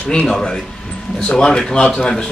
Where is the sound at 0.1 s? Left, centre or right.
Centre.